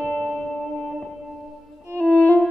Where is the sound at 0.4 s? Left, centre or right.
Centre.